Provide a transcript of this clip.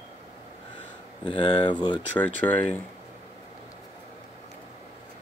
We have a Trey Trey.